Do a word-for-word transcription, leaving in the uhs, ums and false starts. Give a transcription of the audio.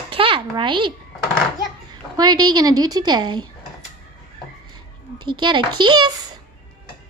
Cat, right? Yep. What are they gonna do today? They get a kiss.